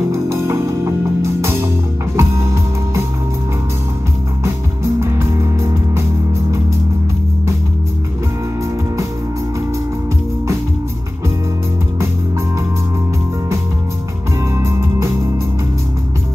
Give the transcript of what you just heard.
(no speech)